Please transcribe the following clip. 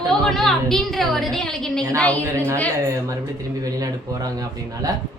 போகணும் அப்படின்ற ஒரு இது எங்களுக்கு இன்னைக்கு தான் ஏன்னா அவங்க 2 இருந்திருக்கு. நாள்ல மறுபடியும் திரும்பி வெளிநாடு போகிறாங்க அப்படின்னால.